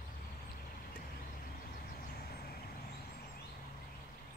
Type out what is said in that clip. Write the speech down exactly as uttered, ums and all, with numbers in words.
(no speech)